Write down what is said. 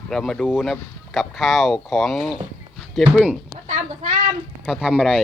เรามาดูนะกับข้าวของเจ๊พึ่ง มาตามกับซ้ เขาทำอะไร